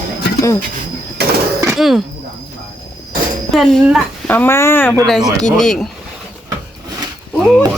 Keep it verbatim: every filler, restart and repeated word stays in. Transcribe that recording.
อืม อืม เอามาผู้ใดสิกินอีก